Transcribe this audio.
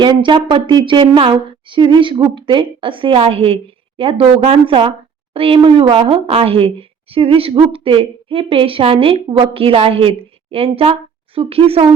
यांच्या पतीचे नाव शिरीष गुप्ते असे आहे. या दोघांचा प्रेमविवाह आहे. शिरीष गुप्ते हे पेशाने वकील आहेत. यांचा सुखी.